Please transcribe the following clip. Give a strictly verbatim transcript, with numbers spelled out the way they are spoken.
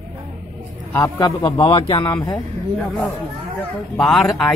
आपका बाबा क्या नाम है? बाढ़ आई।